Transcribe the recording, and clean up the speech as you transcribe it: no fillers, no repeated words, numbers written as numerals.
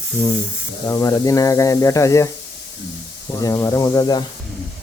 તો અમારા દીના કાકા અહીંયા બેઠા છે. પછી અમારા રમુ દાદા.